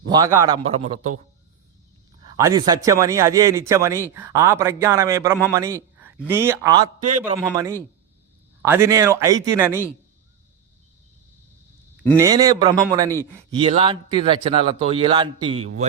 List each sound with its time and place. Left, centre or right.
0.0 s speech: centre
2.3 s a man's voice: centre
12.1 s speech: centre